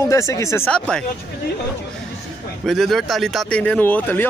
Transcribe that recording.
Um desse aqui, você sabe, pai? O vendedor tá ali, tá atendendo o outro ali, ó.